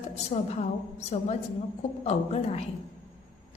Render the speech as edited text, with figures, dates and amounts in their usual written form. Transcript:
स्वभाव समजणं खूप अवघड आहे.